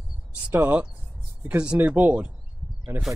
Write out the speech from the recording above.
Start because it's a new board. And if I